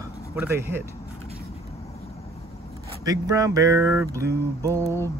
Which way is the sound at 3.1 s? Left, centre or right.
Centre.